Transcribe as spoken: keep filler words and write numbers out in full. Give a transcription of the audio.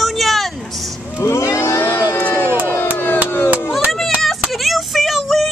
Unions! Well, let me ask you, do you feel we